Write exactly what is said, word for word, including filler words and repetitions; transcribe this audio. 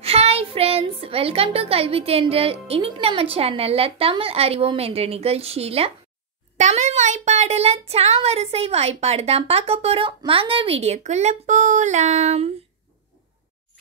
Hi friends, welcome to கல்வி தென்றல். இன்னைக்கு நம்ம சேனலில் தமிழ் அறிவோம் என்ற நிகழ்ச்சியில் தமிழ் வாய்ப்பாடில் சாவரிசை வாய்ப்பாடு தான் பார்க்க போகிறோம். வாங்க வீடியோக்குள்ளே போகலாம்.